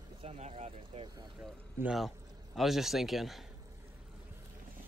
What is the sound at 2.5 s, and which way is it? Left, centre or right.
Speech, centre.